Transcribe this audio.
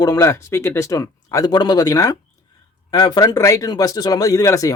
போடுவோம்ல, speaker test 1, அது போடும்போது பார்த்தீங்கன்னா ஃப்ரண்ட் ரைட்டுன்னு ஃபஸ்ட்டு சொல்லும்போது இது வேலை செய்யும்.